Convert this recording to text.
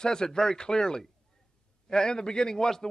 Says it very clearly. In the beginning was the